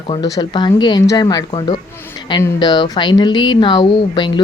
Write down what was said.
ಮಾಡಿಕೊಂಡು ಸ್ವಲ್ಪ ಹಾಗೆ ಎಂಜಾಯ್ ಮಾಡಿಕೊಂಡು ಆ್ಯಂಡ್ ಫೈನಲಿ ನಾವು ಬೆಂಗಳೂರು.